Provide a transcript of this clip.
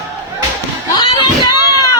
আরে না।